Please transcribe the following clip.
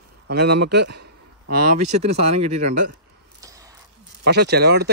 അങ്ങനെ നമുക്ക് ആവശ്യത്തിന് സാധനം കിട്ടിയിട്ടുണ്ട്. പക്ഷേ ചിലയിടത്ത്.